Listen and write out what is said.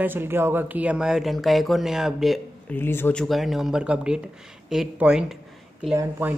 चल गया होगा कि MIUI 10 का एक और नया अपडेट रिलीज़ हो चुका है, नवंबर का अपडेट 8.11.